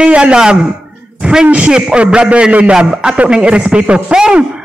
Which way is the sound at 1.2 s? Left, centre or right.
Centre.